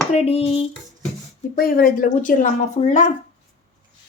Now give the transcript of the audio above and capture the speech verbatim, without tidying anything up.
Ready. இப்போ இவர் இதில் ஊற்றிடலாமா ஃபுல்லாக?